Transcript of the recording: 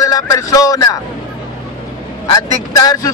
De la persona al dictar su